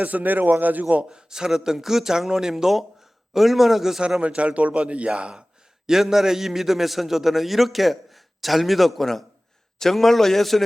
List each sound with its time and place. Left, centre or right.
0.0 s a man's voice: right
1.1 s a man's voice: centre
4.2 s a man's voice: right; by 10.6 s centre